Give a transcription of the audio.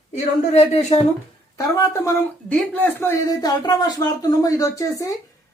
ఈ రెండు రేట్ వేసాను. తర్వాత మనం దీని ప్లేస్ లో ఏదైతే అల్ట్రా వాష్ వాడుతున్నామో ఇది వచ్చేసి